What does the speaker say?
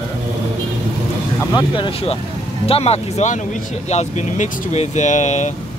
I'm not very sure. Tarmac is the one which has been mixed with.